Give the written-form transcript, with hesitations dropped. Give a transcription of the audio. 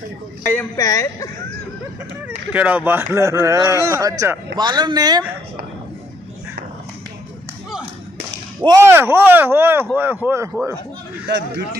I umpire. केह्ड़ा bowler? अच्छा। Bowler name. ओए होए होए होए होए होए। The beauty.